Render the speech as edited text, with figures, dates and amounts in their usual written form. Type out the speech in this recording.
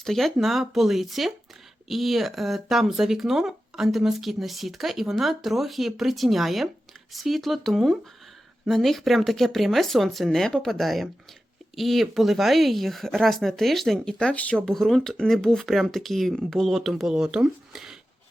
Стоять на полиці, і там за вікном антимоскітна сітка, і вона трохи притіняє світло, тому на них прям таке пряме сонце не попадає. І поливаю їх раз на тиждень, і так, щоб ґрунт не був прям такий болотом-болотом.